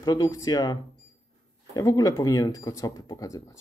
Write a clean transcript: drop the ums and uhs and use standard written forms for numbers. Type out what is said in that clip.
Produkcja. Ja w ogóle powinienem tylko copy pokazywać.